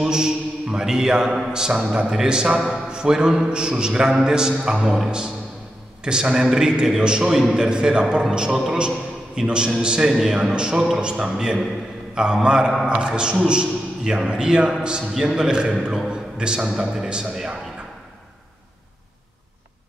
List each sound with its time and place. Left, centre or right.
0.0 s a man's voice: centre
6.0 s a man's voice: centre
10.4 s a man's voice: centre